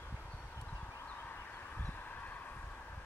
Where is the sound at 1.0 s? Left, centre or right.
Left.